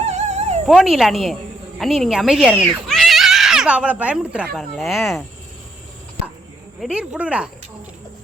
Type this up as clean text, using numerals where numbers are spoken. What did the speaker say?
போனீங்களா அண்ணியே? அண்ணி நீங்கள் அமைதியாக இருங்க. இவ அவளை பயமுடுத்துறா பாருங்களேன். வெடீர் புடுங்கடா.